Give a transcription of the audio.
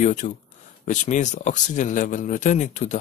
O2, which means the oxygen level returning to the